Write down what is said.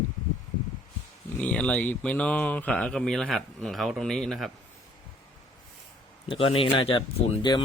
มีอะไรอีกไหมเนาะค่ะก็มีรหัสของเขาตรงนี้นะครับ แล้วก็นี่น่าจะฝุ่นเยอะ